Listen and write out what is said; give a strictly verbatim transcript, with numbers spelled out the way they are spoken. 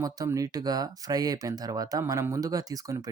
మొత్తం నీట్గా ఫ్రై అయిపోయిన తర్వాత మనం ముందుగా తీసుకొని.